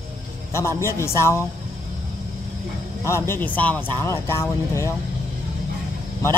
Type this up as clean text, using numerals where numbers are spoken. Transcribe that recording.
Các bạn biết vì sao không? Các bạn biết vì sao mà giá nó lại cao hơn như thế không? Mà.